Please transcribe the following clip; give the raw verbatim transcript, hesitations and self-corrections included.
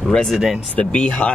Residence, the Beehive.